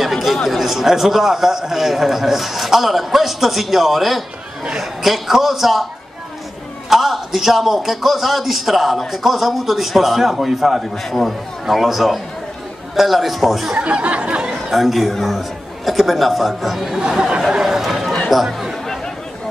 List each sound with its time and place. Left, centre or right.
0.0 s a man's voice: centre
6.9 s a man's voice: centre
13.7 s speech: right
14.5 s a man's voice: centre